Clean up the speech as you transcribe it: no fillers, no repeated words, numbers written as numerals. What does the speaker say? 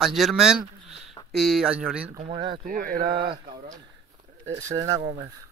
Germain y Angelina. ¿Cómo era tú? Era Selena Gómez.